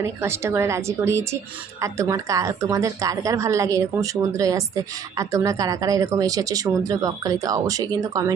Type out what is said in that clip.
অনেক কষ্ট করে রাজি করিয়েছি। আর তোমাদের কার কার ভালো লাগে এরকম সমুদ্রে আসতে, আর তোমরা কারা কারা এরকম এসেছো সমুদ্র বকখালিতে, অবশ্যই কিন্তু কমেন্ট।